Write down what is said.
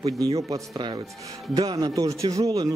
Под нее подстраиваться. Да, она тоже тяжелая, но